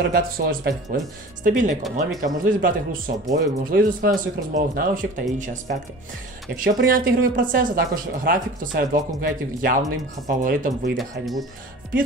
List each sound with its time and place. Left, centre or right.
0.1 s speech: right
1.8 s speech: centre
2.2 s speech: right
6.5 s speech: right
11.0 s speech: centre